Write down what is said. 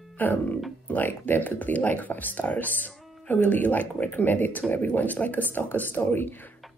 Like definitely like 5 stars. I really like recommend it to everyone. It's like a stalker story.